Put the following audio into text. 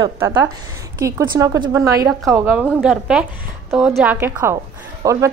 होता था कि कुछ ना कुछ बना ही रखा होगा घर पे, तो जाके खाओ। और।